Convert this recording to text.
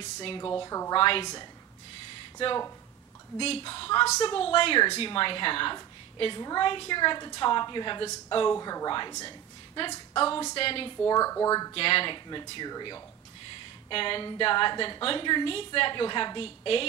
Single horizon. So the possible layers you might have is right here at the top, you have this O horizon. That's O standing for organic material. And then underneath that, you'll have the A